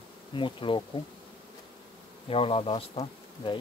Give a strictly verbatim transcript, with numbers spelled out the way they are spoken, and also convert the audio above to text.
Mut locul, iau lada asta de aici.